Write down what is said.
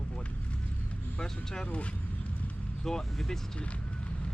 Свободи. В першу чергу до 2000.